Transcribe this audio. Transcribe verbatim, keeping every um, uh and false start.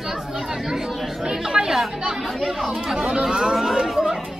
Dito kaya?